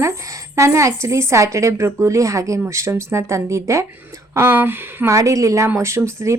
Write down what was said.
ನಾನು actually Saturday broccoli ಹಾಗೆ ಮಶ್ರೂಮ್ಸ್ನ ತಂದಿದ್ದೆ, ಮಾಡಿರಲಿಲ್ಲ. ಮಶ್ರೂಮ್ಸ್.